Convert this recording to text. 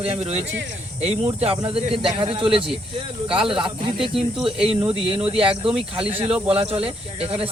আমি রয়েছি। এই মুহূর্তে আপনাদেরকে দেখাতে চলেছি, কাল রাত্রিতে কিন্তু এই নদী একদমই খালি ছিল বলা চলে। এখানে।